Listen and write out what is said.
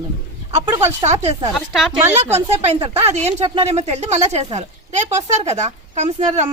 అప్పుడు వాళ్ళు స్టాప్ చేస్తున్నారు. స్టాప్. మళ్ళీ కొంతసేపు అయిన తర్వాత అది ఏం చెప్పినారేమో తెలియదు, మళ్ళీ చేస్తున్నారు. రేపు వస్తారు కదా కమిషనర్.